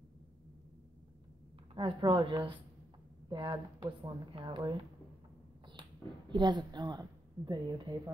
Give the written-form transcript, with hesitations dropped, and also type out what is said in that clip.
That's probably just Dad whistling the Catley. He doesn't know I'm videotaping.